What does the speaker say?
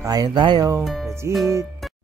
Kain na tayo. Let's eat!